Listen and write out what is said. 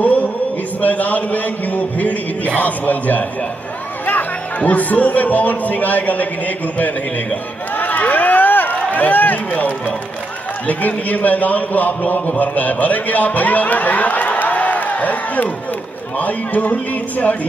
इस मैदान में कि वो भीड़ इतिहास बन जाए। उस शो में पवन सिंह आएगा लेकिन 1 रुपए नहीं लेगा, मैं फ्री में आऊंगा। लेकिन ये मैदान को आप लोगों को भरना है, भरेंगे आप भैया ना भैया? Thank you. माई डोली चढ़ी।